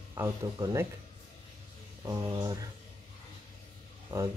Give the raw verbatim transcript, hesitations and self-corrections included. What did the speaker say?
Auto connect or, or.